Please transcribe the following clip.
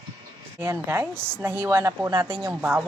Ayan guys, nahiwa na po natin yung bawang.